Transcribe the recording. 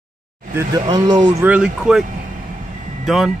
Did the unload really quick. Done.